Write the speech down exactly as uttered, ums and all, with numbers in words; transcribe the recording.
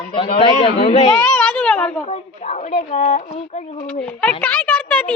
पंकज घोगळे. ए, बाजूला बाजूला. अरे काय करतो ती?